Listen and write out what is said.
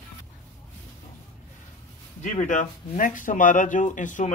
जी बेटा, नेक्स्ट हमारा जो इंस्ट्रूमेंट।